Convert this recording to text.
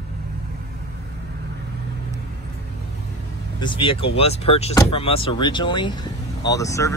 This vehicle was purchased from us originally. All the service